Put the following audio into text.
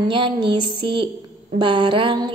Ngisi barang.